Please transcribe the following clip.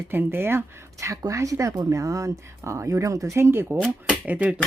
텐데요. 자꾸 하시다 보면 요령도 생기고 애들도.